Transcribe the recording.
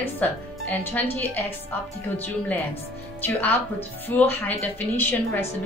Sensor and 20x optical zoom lens to output full high-definition resolution.